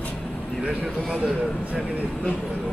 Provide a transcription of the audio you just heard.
你的是他妈的先给你弄出来的。